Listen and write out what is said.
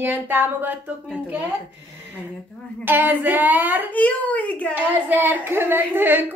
Támogattok minket? Mennyien támogattok? 1000! Jó, igen! 1000 követőnk.